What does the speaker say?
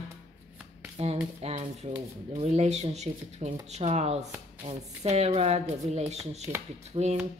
and Andrew, the relationship between Charles and Sarah, the relationship between